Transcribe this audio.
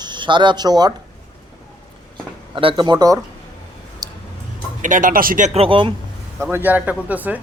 850 watt. এটা একটা motor, এটা ডাটা শিট একরকম। তারপরে যে আর একটা খুলতেছে।